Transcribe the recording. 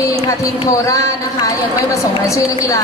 ค่ะทีมโคราชนะคะ ยังไม่มาส่งรายชื่อนักกีฬา